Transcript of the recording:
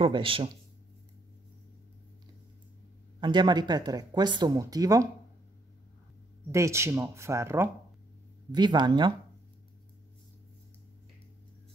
Rovescio. Andiamo a ripetere questo motivo. Decimo ferro, vivagno.